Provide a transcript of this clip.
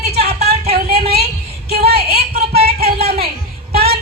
तिच्या हातावर ठेवले नाही किंवा एक रुपया ठेवला नाही, पण.